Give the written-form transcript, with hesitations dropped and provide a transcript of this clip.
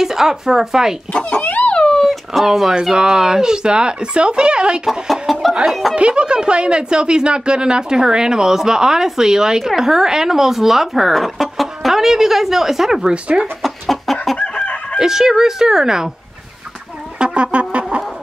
Up for a fight. Cute. Oh my gosh, that Sophie, like, people complain that Sophie's not good enough to her animals, but honestly, like, her animals love her. How many of you guys know, is that a rooster? Is she a rooster or no?